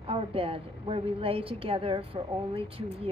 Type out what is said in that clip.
Our bed, where we lay together for only 2 years.